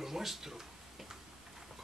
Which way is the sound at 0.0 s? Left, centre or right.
Centre.